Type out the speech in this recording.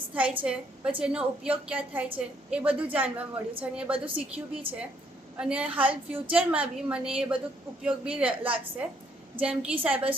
થાય છે, પછી એનો ઉપયોગ ક્યાં થાય છે, એ બધું જાણવા મળ્યું છે અને એ બધું શીખ્યું બી છે. અને હાલ ફ્યુચરમાં બી મને એ બધું ઉપયોગ બી લાગશે, જેમ કે સાયબર.